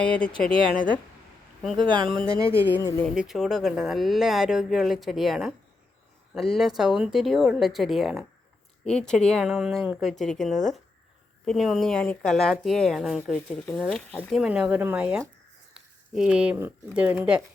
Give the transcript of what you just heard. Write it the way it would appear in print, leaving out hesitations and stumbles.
ഒരു ചെടിയാണിത്. നിങ്ങൾക്ക് കാണുമ്പം തന്നെ തിരിയുന്നില്ലേ? ഇതിന്റെ ചൂടൊക്കെ ഉണ്ട്. നല്ല ആരോഗ്യമുള്ള ചെടിയാണ്, നല്ല സൗന്ദര്യമുള്ള ചെടിയാണ്. ഈ ചെടിയാണ് ഒന്ന് നിങ്ങൾക്ക് വെച്ചിരിക്കുന്നത്. പിന്നെ ഒന്ന് ഞാൻ ഈ കലാത്തിയയാണ് നിങ്ങൾക്ക് വെച്ചിരിക്കുന്നത്. അതിമനോഹരമായ ഈ ഇതിന്റെ.